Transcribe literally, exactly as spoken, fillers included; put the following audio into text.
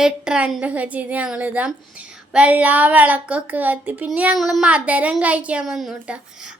ട്രെൻഡൊക്കെ ചെയ്ത് ഞങ്ങളിതാ വെള്ള വിളക്കൊക്കെ കത്തി. പിന്നെ ഞങ്ങൾ മധുരം കഴിക്കാൻ വന്നു കേട്ടോ.